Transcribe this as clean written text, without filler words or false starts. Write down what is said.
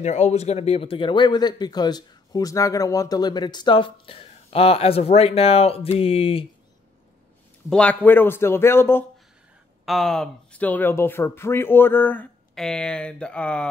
They're always going to be able to get away with it because who's not going to want the limited stuff? As of right now, the Black Widow is still available. Still available for pre-order. And